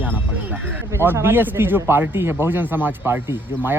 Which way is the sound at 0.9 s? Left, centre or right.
Right.